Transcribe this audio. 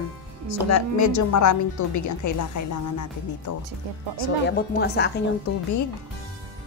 So, medyo maraming tubig ang kailangan natin dito. Sige po. So, iabot mo nga sa akin yung tubig.